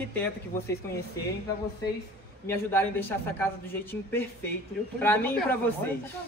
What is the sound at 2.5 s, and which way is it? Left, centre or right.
A man's voice, centre.